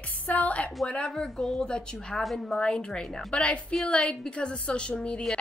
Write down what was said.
Excel at whatever goal that you have in mind right now. But I feel like because of social media,